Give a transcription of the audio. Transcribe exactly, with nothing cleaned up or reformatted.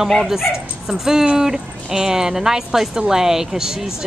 Just some food and a nice place to lay, 'cause she's just